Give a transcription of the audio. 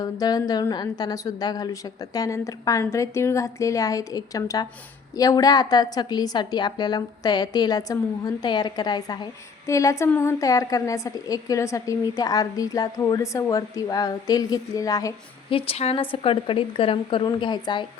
दळण दळून आणतानासुद्धा घालू शकता. त्यानंतर पांढरे तीळ घातलेले आहेत 1 चमचा. एवढ्या आता चकलीसाठी आपल्याला तेलाचं मोहन तयार करायचं आहे. तेलाचं मोहन तयार करण्यासाठी 1 किलोसाठी मी ते अर्धीला थोडंसं वरती तेल घेतलेलं आहे. हे छान असं कडकडीत गरम करून घ्यायचं आहे.